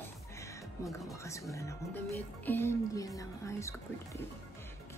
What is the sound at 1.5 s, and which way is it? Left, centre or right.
Speech, centre.